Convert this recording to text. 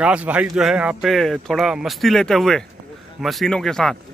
आकाश भाई जो है यहाँ पे थोड़ा मस्ती लेते हुए मशीनों के साथ।